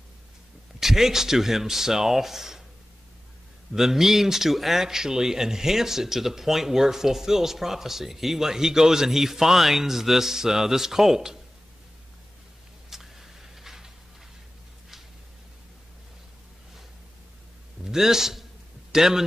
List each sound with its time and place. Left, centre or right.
0.7 s speech: centre
3.7 s speech: centre
12.9 s a sound: centre
17.8 s a man's voice: centre